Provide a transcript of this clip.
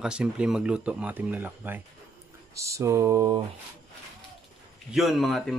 Kasimple magluto mga team lalakbay. So yun mga team.